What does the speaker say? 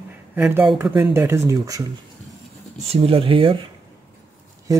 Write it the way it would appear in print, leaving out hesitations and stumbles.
and the outer pin, that is neutral. Similar here. Here.